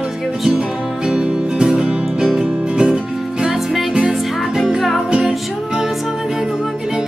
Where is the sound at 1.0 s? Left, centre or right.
Centre.